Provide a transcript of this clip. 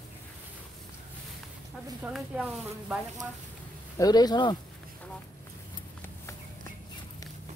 Tapi di sana sih yang lebih banyak mah. Ayo udah sono. Sono.